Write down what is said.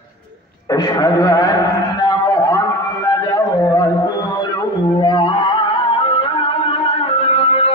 Eşhedü enne Muhammeden Resulullah.